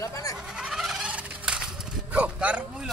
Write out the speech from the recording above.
Kok karepmu.